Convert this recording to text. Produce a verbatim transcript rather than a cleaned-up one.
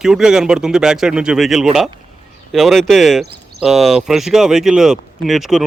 క్యూట్గా కనబడుతుంది back side నుంచి వెహికల్ కూడా. ఎవరైతే ఫ్రెష్గా వెహికల్ నేర్చుకుని.